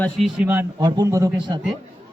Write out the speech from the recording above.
শ্রীমান অর্পণ বোধকের সাথে।